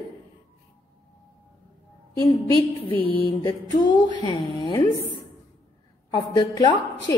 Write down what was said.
In between the two hands of the clock.